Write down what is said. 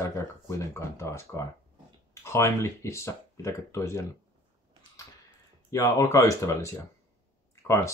Älkääkä kuitenkaan taaskaan Heimlichissä, pitäkö toisiaan. Ja olkaa ystävällisiä kanssa.